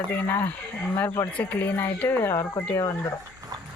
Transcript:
பார்த்திங்கன்னா இந்த மாதிரி படித்து க்ளீன் ஆகிட்டு அவரைக்கொட்டையாக வந்துடும்.